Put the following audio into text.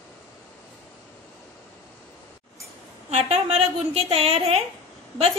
आटा हमारा गूंद के तैयार है। बस।